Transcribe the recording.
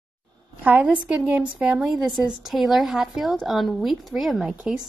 Hi, the Skin Games family. This is Taylor Hatfield on week 3 of my case